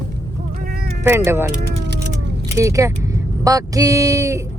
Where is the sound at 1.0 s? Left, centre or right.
Centre.